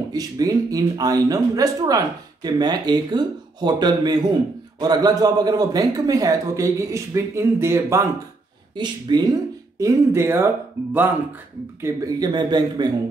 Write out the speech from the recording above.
Ich bin in einem Restaurant, कि मैं एक होटल में हूं। और अगला जवाब अगर वो बैंक में है तो वो कहेगी Ich bin in der Bank, Ich bin in der Bank, कि मैं बैंक में हूं।